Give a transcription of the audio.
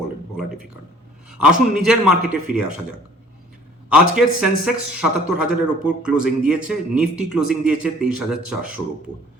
বলা ডিফিকাল্ট। আসুন নিজের মার্কেটে ফিরে আসা যাক। আজকের সেন্সেক্স 77,000-এর ওপর ক্লোজিং দিয়েছে, নিফটি ক্লোজিং দিয়েছে 23,400-র ওপর।